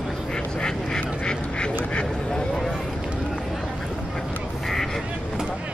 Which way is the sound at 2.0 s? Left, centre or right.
Centre.